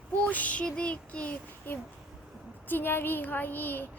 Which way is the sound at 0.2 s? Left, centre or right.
Left.